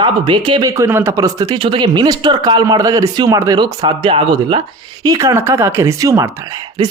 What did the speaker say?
ಬೇಕೇ ಬೇಕು ಎನ್ನುವಂಥ ಪರಿಸ್ಥಿತಿ. ಜೊತೆಗೆ ಮಿನಿಸ್ಟರ್ ಕಾಲ್ ಮಾಡಿದಾಗ ರಿಸೀವ್ ಮಾಡದೇ ಇರೋದಕ್ಕೆ ಸಾಧ್ಯ ಆಗೋದಿಲ್ಲ. ಈ ಕಾರಣಕ್ಕಾಗಿ ಆಕೆ ರಿಸೀವ್ ಮಾಡ್ತಾಳೆ.